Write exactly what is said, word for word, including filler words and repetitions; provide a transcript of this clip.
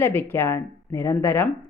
ലഭിക്കാൻ നിരന്തരം.